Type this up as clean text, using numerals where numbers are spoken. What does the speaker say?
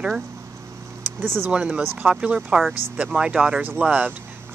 This is one of the most popular parks that my daughters loved.